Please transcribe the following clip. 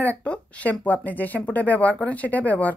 একটু শ্যাম্পু, আপনি যে শ্যাম্পুটা ব্যবহার করেন সেটা ব্যবহার।